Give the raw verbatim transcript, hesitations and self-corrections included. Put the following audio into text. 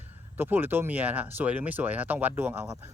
ตัวผู้หรือตัวเมียนะฮะสวยหรือไม่สวยนะต้องวัดดวงเอาครับ